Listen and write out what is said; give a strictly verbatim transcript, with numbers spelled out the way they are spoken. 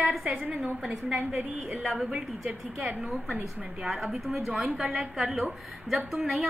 यार सेशन में no punishment, I am very lovable teacher, ठीक है, नो पनिशमेंट यार। अभी तुम्हें ज्वाइन कर लाइक कर लो, जब तुम नहीं।